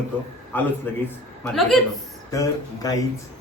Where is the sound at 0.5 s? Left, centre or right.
Centre.